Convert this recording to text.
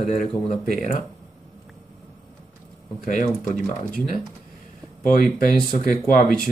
Cadere come una pera. Ok, ho un po' di margine. Poi penso che qua vicino.